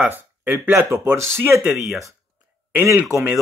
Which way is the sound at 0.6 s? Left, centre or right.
Right.